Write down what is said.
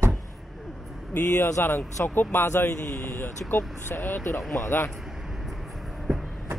Đi ra đằng sau cốp 3 giây thì chiếc cốp sẽ tự động mở ra.